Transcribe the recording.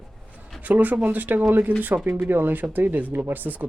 1650 টাকা হলে কিন্তু shopping video online shop থেকে ড্রেসগুলো পারচেস করতে।